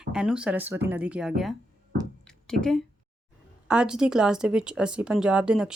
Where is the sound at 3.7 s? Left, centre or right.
Centre.